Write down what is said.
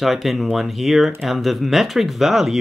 Type in 1 here, and the metric value